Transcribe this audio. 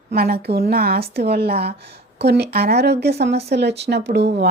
మనకు ఉన్న ఆస్తి వల్ల కొన్ని అనారోగ్య సమస్యలు వచ్చినప్పుడు.